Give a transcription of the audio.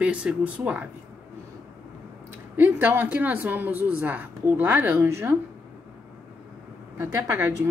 Pêssego suave. Então, aqui nós vamos usar o laranja. Tá até apagadinho.